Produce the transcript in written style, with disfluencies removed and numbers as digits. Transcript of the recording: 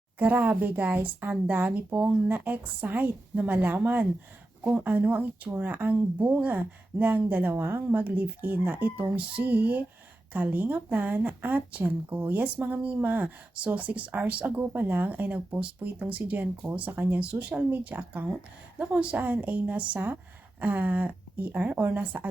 Grabe guys, ang dami pong na-excite na malaman kung ano ang itsura, ang bunga ng dalawang mag-live-in na itong si Kalingap Dan at Jenko. Yes, mga mima, so 6 hours ago pa lang ay nagpost po itong si Jenko sa kanyang social media account na kung saan ay nasa ER or nasa